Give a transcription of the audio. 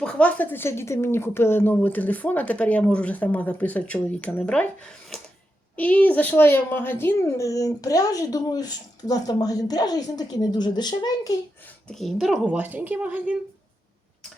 Похвастатися, діти мені купили новий телефон, а тепер я можу вже сама записувати, чоловіка не брати. І зайшла я в магазин пряжі, думаю, що у нас там магазин пряжі, і він такий не дуже дешевенький, такий дороговастенький магазин.